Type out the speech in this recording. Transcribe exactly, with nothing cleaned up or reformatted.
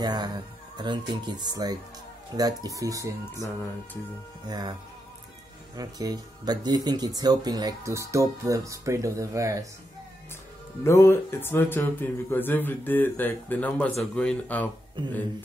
Yeah, I don't think it's like that efficient. No, no, it isn't. Yeah. Okay, but do you think it's helping like to stop the spread of the virus? No, it's not helping because every day, like, the numbers are going up Mm. and.